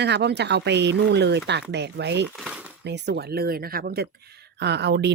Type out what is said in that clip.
นะคะป้อมจะเอาไปนู่นเลยตากแดดไว้ ในสวนเลยนะคะป้อมจะเอาดิน